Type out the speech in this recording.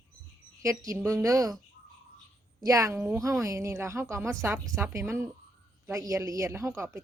เฮ็ดกินเบิ่งเด้อ ย่างหมูเฮาให้นี่แล้วเฮาก็เอามาสับ สับให้มันละเอียดละเอียด แล้วเฮาก็เอาไป